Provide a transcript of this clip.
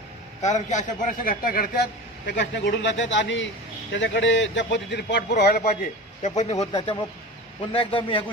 कारण की अशा बऱ्याचशा घटना घडतात, त्या घटना घडून जातात आणि त्याच्याकडे ज्या पद्धतीने पाठपुरावा व्हायला पाहिजे त्या पद्धतीने होत नाही. त्यामुळे पुन्हा एकदा मी ह्या.